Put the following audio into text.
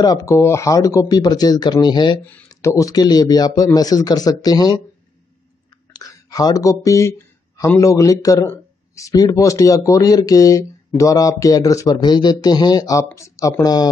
आपको hard copy purchase करनी है तो उसके लिए भी आप मैसेज कर सकते हैं। हार्ड कॉपी हम लोग लिखकर स्पीड पोस्ट या कोरियर के द्वारा आपके एड्रेस पर भेज देते हैं। आप अपना